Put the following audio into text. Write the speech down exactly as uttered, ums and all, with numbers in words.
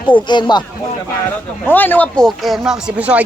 ปลูกเองบ่ โอ้ยนึกว่าปลูกเองเนาะสิไปซอย